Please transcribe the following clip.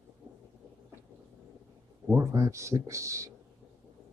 4, 5, 6.